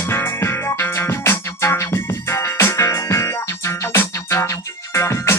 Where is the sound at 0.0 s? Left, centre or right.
Left.